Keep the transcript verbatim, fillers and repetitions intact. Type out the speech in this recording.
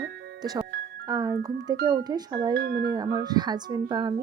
তো সব আর ঘুম থেকে উঠে সবাই, মানে আমার হাজব্যান্ড বা আমি।